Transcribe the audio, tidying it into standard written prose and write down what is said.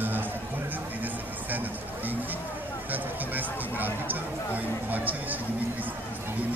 Sekunde 37 stotinki. Četvrto mesto Grafičar, Vojin Kovačević i Dimitris Apostolidis.